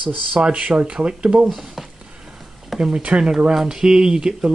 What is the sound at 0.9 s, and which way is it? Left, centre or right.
Speech, centre.